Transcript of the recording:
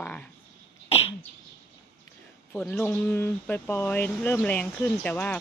ฝนลงปล่อยๆเริ่มแรงขึ้นแต่ว่า